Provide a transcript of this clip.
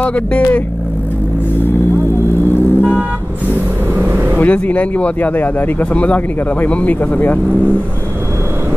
गड्डी। मुझे Z9 की बहुत याद आ रही, कसम मजाक नहीं कर रहा भाई, मम्मी कसम यार।